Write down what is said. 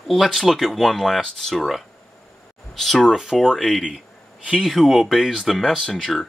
Let's look at one last surah. Surah 480. He who obeys the messenger